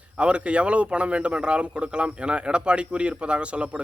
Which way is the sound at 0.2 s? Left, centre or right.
Right.